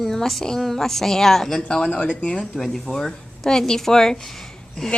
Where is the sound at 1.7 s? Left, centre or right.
Centre.